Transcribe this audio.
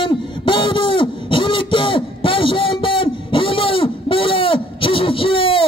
모두 힘있게 다시 한번 힘을 몰아주십시오.